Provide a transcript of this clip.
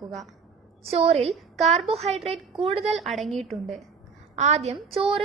ചോറിൽ carbohydrate കൂടുതൽ അടങ്ങിയിട്ടുണ്ട്. ആദ്യം ചോറ്.